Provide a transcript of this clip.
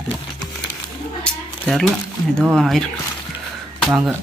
தெரில, ஏதோ ஆயிருக்கு. வாங்க.